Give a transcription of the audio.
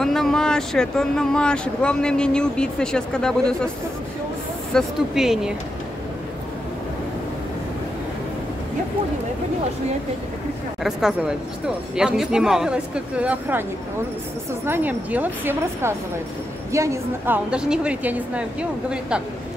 Он нам машет, он нам машет. Главное мне не убиться сейчас, когда буду со ступени. Я поняла, что я опять это кричала. Рассказывай. Что? Я же не Мне снимала. Понравилось, как охранник. Он с сознанием дела всем рассказывает. Я не знаю. А, он даже не говорит, я не знаю где, он говорит так.